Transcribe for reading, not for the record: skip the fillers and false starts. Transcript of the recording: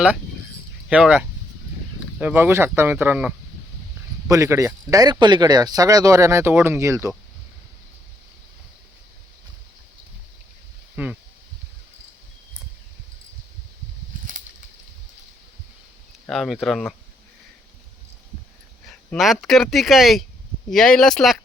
हे बघा, तुम्ही बघू शकता मित्रांनो. पलीकडे या, डायरेक्ट पलीकडे या. सगळ्या दोऱ्या नाही तर ओढून घेईल तो. हा मित्रांनो, नात करती काय, यायलाच लाग.